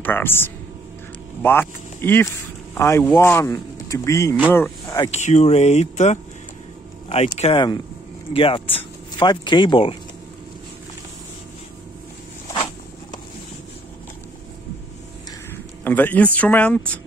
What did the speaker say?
But if I want to be more accurate, I can get 5 cable. And the instrument.